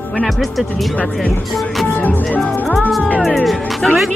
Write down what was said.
When I press the delete button, it zooms in. Oh. And then so you